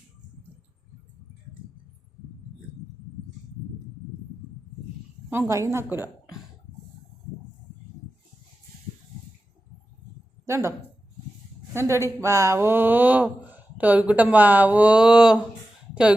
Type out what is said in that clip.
അവൻ കൈ നക്കൂല. ഇതുണ്ടോ? എന്തോടി വാവോ ടോവിക്കുട്ടൻ വാവോ.